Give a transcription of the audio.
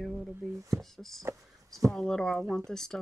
It'll be just a small little, I want this stuff.